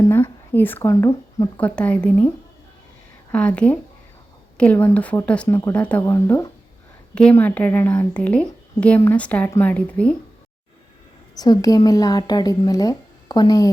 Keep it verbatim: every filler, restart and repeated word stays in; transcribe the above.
ಈಸ್ಕೊಂಡು ಮುಟ್ಕೋತಾ ಇದ್ದೀನಿ. ಹಾಗೆ ಕೆಲವೊಂದು ಫೋಟೋಸ್ನ ಕೂಡ ತಗೊಂಡು ಗೇಮ್ ಆಟಾಡೋಣ ಅಂತೇಳಿ ಗೇಮ್ನ ಸ್ಟಾರ್ಟ್ ಮಾಡಿದ್ವಿ. ಸೊ ಗೇಮೆಲ್ಲ ಆಟ ಆಡಿದ ಮೇಲೆ ಕೊನೆಯ.